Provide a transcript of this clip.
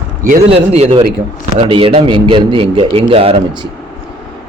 எதுலேருந்து எது வரைக்கும், அதனுடைய இடம் எங்கேருந்து எங்கே, எங்கே ஆரம்பிச்சு.